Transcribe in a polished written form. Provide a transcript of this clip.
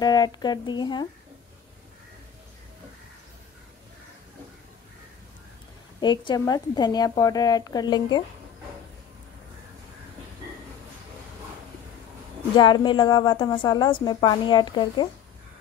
Add कर दिए हैं। 1 चम्मच धनिया पाउडर ऐड कर लेंगे। जार में लगा हुआ था मसाला, उसमें पानी ऐड करके।